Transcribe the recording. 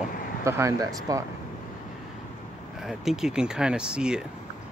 Behind that spot. I think you can kind of see it.